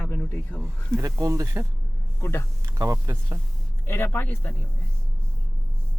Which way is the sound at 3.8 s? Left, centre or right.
Left.